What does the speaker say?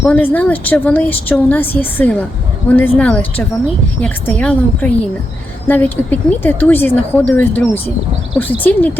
Вони знали ще вони, що у нас є сила. Вони знали ще вони, як стояла Україна. Навіть у пітьмі та тузі знаходились друзі. У суцільній.